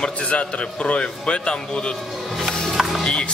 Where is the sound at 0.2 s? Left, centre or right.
Left.